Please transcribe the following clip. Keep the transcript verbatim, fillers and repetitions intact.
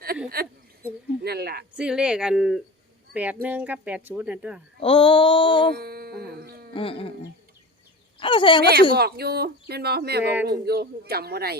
นั่นล่ะ ซื้อเลขอันแปดหนึ่งกับแปดศูนย์นั่นตัว โอ้ อืมอืมอืมอ้าวแสดงว่าถือ แม่บอกอยู่แม่นบ่แม่บอกลูกอยู่ลูกจำบ่ได้